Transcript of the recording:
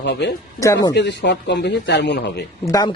হবে। 4 মণ। 5 KG short কম বেশি 4 মণ হবে। দাম।